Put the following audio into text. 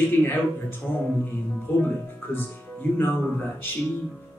Sticking out your tongue in public because you know that she